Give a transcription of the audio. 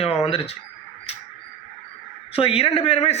வந்துருச்சு. ஸோ இரண்டு பேருமே.